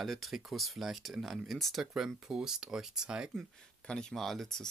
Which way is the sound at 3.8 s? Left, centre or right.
Centre.